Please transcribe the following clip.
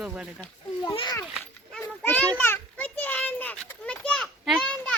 പോവാണ് കേട്ടോ. ഏ?